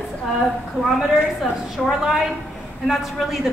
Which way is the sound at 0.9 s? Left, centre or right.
Centre.